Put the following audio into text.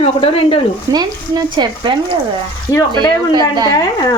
ఒకటో రెండోను. నేను నువ్వు చెప్పాను కదా. ఇది ఒకటే ఉందంటే.